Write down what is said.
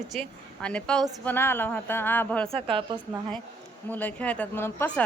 आणि पाऊस पण आला होता, आभाळ सकाळपासून आहे. मुलं खेळतात म्हणून पसार.